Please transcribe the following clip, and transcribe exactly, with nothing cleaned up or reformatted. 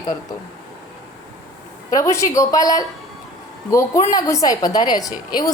કરતો. પ્રભુ શ્રી ગોપાલલાલ ગોકુળના ગુસાઈ પધાર્યા છે એવું.